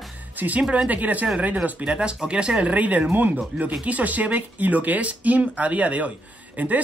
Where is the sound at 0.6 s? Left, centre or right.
Centre.